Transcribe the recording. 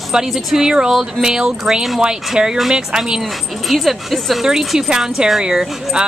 But he's a 2-year-old male gray and white terrier mix. I mean, this is a 32-pound terrier.